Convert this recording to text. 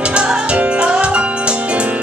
Oh, oh.